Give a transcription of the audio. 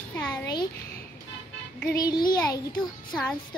सारे ग्रीनरी आएगी तो सांस।